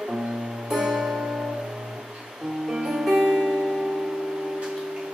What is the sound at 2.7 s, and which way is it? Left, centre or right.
Music, centre.